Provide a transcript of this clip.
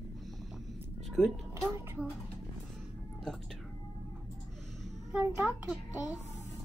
It's good? Doctor. Doctor. Doctor, please.